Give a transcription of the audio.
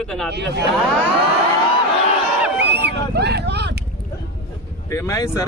તને આદિવાસી. તેમાંય.